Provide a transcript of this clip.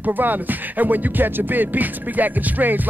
Piranhas. And when you catch a bid, beats be acting strange.